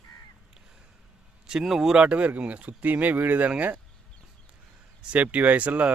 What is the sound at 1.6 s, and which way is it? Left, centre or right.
Speech, centre.